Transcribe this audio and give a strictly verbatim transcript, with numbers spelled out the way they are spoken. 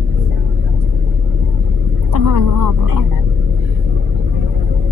Ano, ano haba ah.